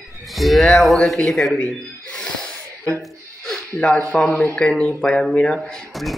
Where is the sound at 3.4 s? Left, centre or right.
Centre.